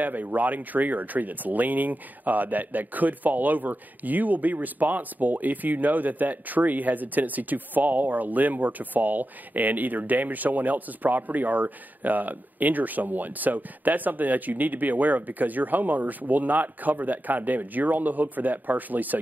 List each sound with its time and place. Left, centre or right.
0.0 s speech: right